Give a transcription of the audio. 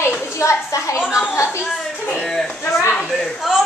Hey, would you like to say hey to my puppies? Come here. Yeah, They're right here.